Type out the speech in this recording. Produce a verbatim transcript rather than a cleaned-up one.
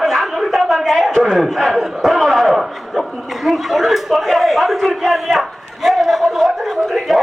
நான் சொல்லிட்டேன் பாருங்க. சொல்லு. பெருமாள். சொல்லி தொலையா, படிச்சிருக்கியா இல்லையா? ஏன் என்னை போட்டு ஓட்டை பண்றீங்க?